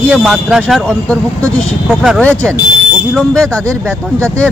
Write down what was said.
মাদ্রাসার অন্তর্ভুক্ত যে শিক্ষকরা রয়েছেন অবিলম্বে তাদের বেতন যাতে